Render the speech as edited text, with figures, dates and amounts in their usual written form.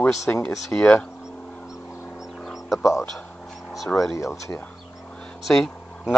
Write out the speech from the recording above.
Everything is here about the radials here. See,